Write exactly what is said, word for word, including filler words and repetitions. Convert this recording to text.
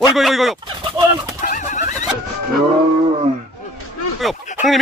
어, 이거 이거 이거 이거. 이거. 형님.